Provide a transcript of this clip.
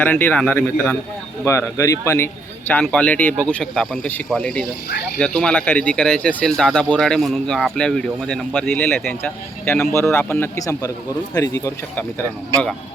Guarantee राहणार आहे मित्रांनो. बरं, गरीब पण आहे, छान क्वालिटी बघू शकता आपण कशी क्वालिटी. जर तुम्हाला खरेदी करायची असेल, दादा बोराडे म्हणून आपल्या व्हिडिओमध्ये नंबर दिलेला आहे त्यांच्या, त्या नंबरवर आपण नक्की संपर्क करून खरेदी करू शकता मित्रांनो. बघा.